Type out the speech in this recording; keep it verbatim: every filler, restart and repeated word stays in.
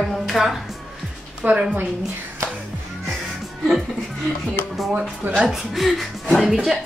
Mânca fără mâini. E frumos, curat. Ceviche.